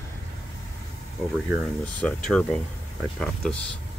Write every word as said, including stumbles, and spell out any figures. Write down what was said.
Over here on this uh, turbo, I popped this.